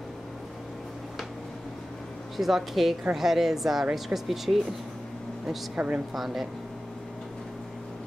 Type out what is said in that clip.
She's all cake. Her head is Rice Krispie treat, and she's covered in fondant.